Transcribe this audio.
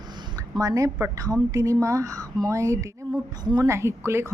মানে প্ৰথম 3 মাহ মই দিনে মোৰ ফোন আহি গ'লেই।